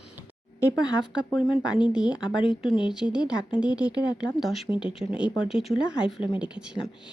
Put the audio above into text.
এরপর half cup পরিমাণ পানি দিয়ে আবারও একটু নেড়ে দিয়ে ঢাকনা দিয়ে ঢেকে রাখলাম 10 মিনিটের জন্য। এই পর্যায়ে চুলা হাই ফ্লেমে রেখেছিলাম।